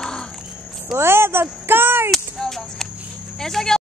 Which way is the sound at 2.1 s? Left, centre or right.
Centre.